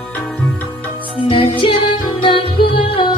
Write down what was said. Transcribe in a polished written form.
Senajan aku.